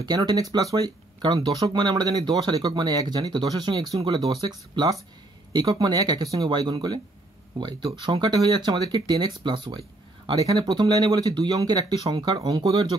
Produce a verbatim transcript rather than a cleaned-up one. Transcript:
কেন ten x plus Y? কারণ দশক মানে আমরা জানি দশ আর একক মানে এক জানি, তো দশের সঙ্গে এক্স গুণ করলে দশ এক্স প্লাস একক মানে এক, একের সঙ্গে ওয়াই গুণ করলে ওয়াই, তো সংখ্যাটা হয়ে যাচ্ছে আমাদেরকে ten x plus Y. আর এখানে প্রথম লাইনে বলেছে দুই অঙ্কের একটি সংখ্যার অঙ্কদ্বয়ের যোগ।